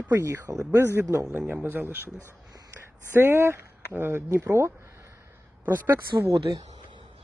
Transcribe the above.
Поїхали. Без відновлення ми залишились. Це Дніпро, проспект Свободи.